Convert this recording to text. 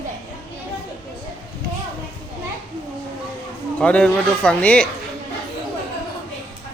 ขอเดินมาดูฝั่งนี้